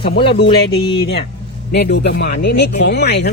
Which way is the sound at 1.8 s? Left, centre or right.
Left.